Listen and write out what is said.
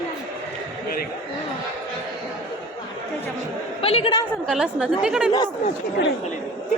पलीकडे असेल का लसणाचं तिकडे? तिकडे.